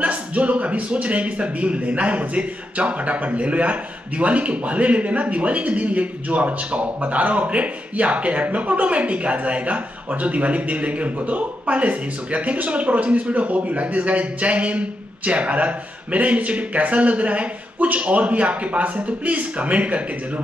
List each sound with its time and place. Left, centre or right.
0.0 s speech: right